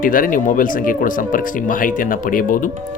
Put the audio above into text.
ಇದ್ದಾರೆ. ನೀವು ಮೊಬೈಲ್ ಸಂಖ್ಯೆ ಕೂಡ ಸಂಪರ್ಕಿಸಿ ಮಾಹಿತಿಯನ್ನು ಪಡೆಯಬಹುದು.